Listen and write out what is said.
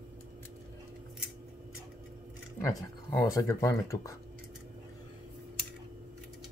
Е така, ова сега ќе клавиме тука.